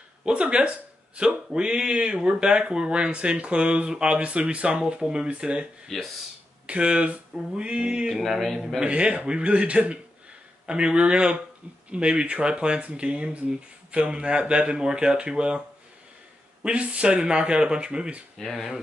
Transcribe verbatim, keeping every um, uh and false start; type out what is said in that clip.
What's up, guys? So, we, we're back. We're wearing the same clothes. Obviously, we saw multiple movies today. Yes. 'Cause we... Didn't have anything better to do. Yeah, we really didn't. I mean, we were gonna maybe try playing some games and filming that. That didn't work out too well. We just decided to knock out a bunch of movies. Yeah, and it was.